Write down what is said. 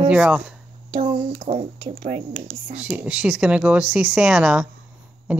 With your elf. Don't go to bring me something. She's going to go see Santa. And